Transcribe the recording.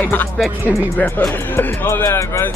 Disrespecting me, bro. My bad, bro.